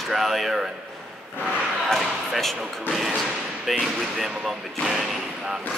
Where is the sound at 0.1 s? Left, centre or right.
Centre.